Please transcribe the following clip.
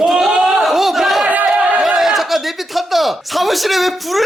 오, 뭐야? 야, 잠깐 냄비 탄다. 사무실에 왜 불을?